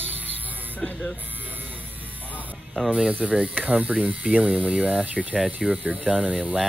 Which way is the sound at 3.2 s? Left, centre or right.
Centre.